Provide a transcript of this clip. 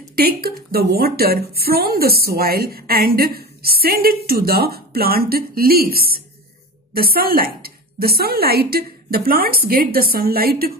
take the water from the soil and send it to the plant leaves. The sunlight. The plants get the sunlight.